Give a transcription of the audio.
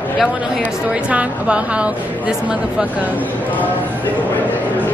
Y'all wanna hear a story time about how this motherfucker